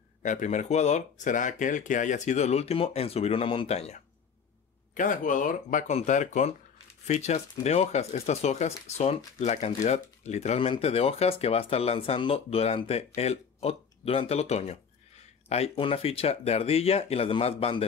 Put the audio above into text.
El primer jugador será aquel que haya sido el último en subir una montaña. Cada jugador va a contar con fichas de hojas. Estas hojas son la cantidad literalmente de hojas que va a estar lanzando durante el otoño. Hay una ficha de ardilla y las demás van de